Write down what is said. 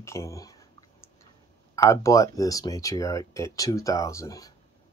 I bought this Matriarch at 2,000.